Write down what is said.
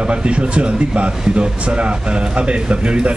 La partecipazione al dibattito sarà aperta prioritariamente.